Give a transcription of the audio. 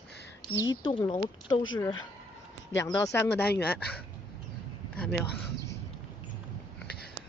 一栋楼都是2到3个单元，看到没有？